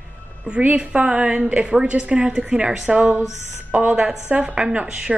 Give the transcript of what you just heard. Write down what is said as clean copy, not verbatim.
Refund, if we're just gonna have to clean it ourselves, all that stuff, I'm not sure.